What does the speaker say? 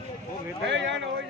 এই।